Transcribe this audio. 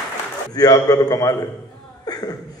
जी आपका तो कमाल है।